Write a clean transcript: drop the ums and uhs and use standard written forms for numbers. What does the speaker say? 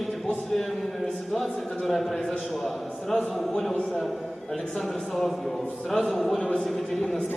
После ситуации, которая произошла, сразу уволился Александр Соловьев, сразу уволилась Екатерина.